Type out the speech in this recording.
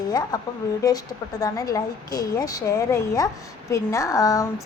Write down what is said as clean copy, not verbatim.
അപ്പം video ഇഷ്ടപ്പെട്ടതാണ് like ചെയ്യുക, share ചെയ്യുക, പിന്നെ.